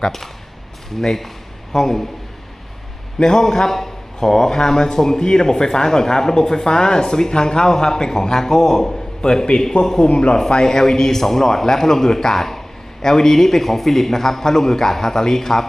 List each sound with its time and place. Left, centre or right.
0.0 s a man's voice: centre
3.2 s speech: left
10.0 s speech: left
10.6 s a man's voice: centre